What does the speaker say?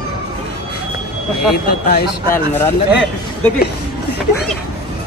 यही तो था स्टाइल मेरा। देखिए।